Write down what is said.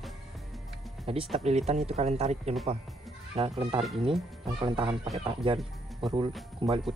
Jadi setiap lilitan itu kalian tarik, jangan lupa. Nah, kalian tarik ini, lalu kalian tahan pakai jari, baru kembali putar.